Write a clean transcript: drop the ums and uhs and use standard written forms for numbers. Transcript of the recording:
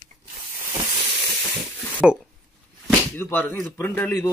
இது பாருங்க, இது பிரிண்டர்ல இது.